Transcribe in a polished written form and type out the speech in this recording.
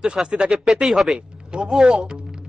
শাস্তি তাকে পেতেই হবে। তবুও।